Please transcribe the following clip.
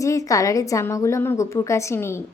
যে কালারের জামাগুলো আমার গপুর কাছে নেই।